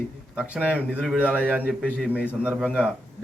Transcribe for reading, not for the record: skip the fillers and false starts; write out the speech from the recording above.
తక్షణమే నిధులు విడుదలయ్యాయని చెప్పేసి మీ సందర్భంగా.